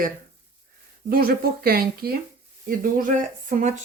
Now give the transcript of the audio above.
Дуже пухкенькі і дуже смачні.